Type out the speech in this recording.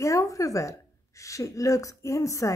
Everywhere she looks inside.